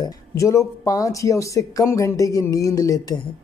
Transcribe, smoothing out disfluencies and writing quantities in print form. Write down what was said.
जो लोग 5 या उससे कम घंटे की नींद लेते हैं।